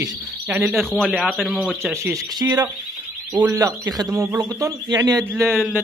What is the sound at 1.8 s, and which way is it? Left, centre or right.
Speech, right.